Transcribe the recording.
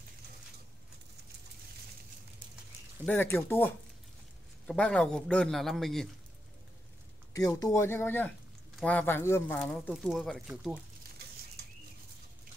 Đây là kiều tua. Các bác nào gộp đơn là 50.000. Kiều tua nhé các bác nhá. Hoa vàng ươm vào nó tua tua gọi là kiều tua.